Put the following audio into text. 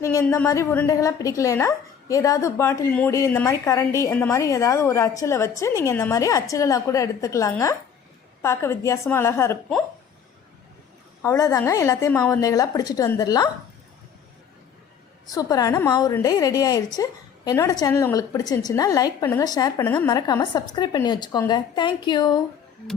நீங்கள் இந்த மாதிரி உருண்டைகளாக பிடிக்கலைன்னா ஏதாவது பாட்டில் மூடி, இந்த மாதிரி கரண்டி, இந்த மாதிரி ஏதாவது ஒரு அச்சில் வச்சு நீங்கள் இந்த மாதிரி அச்சுகளாக கூட எடுத்துக்கலாங்க. பார்க்க வித்தியாசமாக அழகாக இருக்கும். அவ்வளோதாங்க, எல்லாத்தையும் மாவு உருண்டைகளாக பிடிச்சிட்டு வந்துடலாம். சூப்பரான மாவு உருண்டை ரெடி ஆயிடுச்சு. என்னோடய சேனல் உங்களுக்கு பிடிச்சிருந்துச்சின்னா லைக் பண்ணுங்கள், ஷேர் பண்ணுங்கள், மறக்காமல் சப்ஸ்கிரைப் பண்ணி வச்சுக்கோங்க. Thank you.